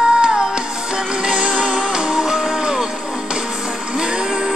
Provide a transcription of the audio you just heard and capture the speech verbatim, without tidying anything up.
It's a new world. It's a new.